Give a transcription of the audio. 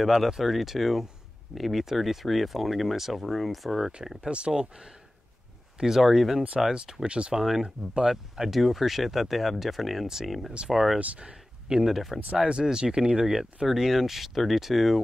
About a 32, maybe 33 if I want to give myself room for carrying a pistol. These are even sized, which is fine, but I do appreciate that they have different inseam as far as in the different sizes. You can either get 30 inch, 32,